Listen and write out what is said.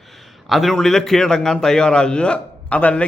അതിനുള്ളിൽ കീഴടങ്ങാൻ തയ്യാറാകുക. അതല്ലെങ്കിൽ.